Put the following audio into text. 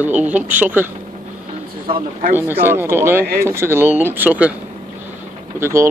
A little lumpsucker. This is on the postcard. I don't know. Looks like a little lumpsucker. What do they call